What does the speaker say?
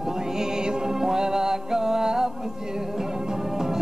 Please, when I go out with you.